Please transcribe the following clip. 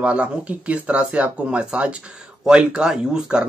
वाला हूं कि किस तरह से आपको मसाज ऑयल का यूज करना।